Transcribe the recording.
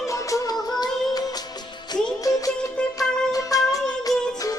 মতো হয়ে যেতে যেতে পায়ে পায়ে গেছি।